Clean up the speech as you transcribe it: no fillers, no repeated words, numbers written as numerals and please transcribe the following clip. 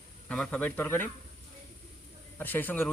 আমার ফেভারিট তরকারি, আর সেই সঙ্গে।